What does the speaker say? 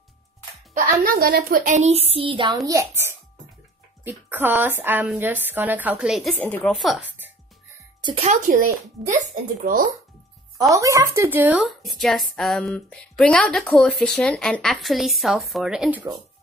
But I'm not gonna put any c down yet, because I'm just gonna calculate this integral first. To calculate this integral, all we have to do is just bring out the coefficient and actually solve for the integral.